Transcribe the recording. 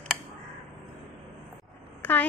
Kai.